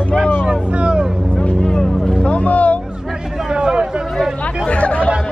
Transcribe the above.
Come on.